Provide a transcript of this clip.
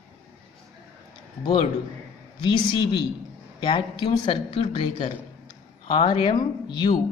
Board VCB vacuum circuit breaker, RMU.